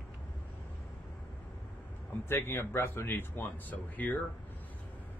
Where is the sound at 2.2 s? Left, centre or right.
Left.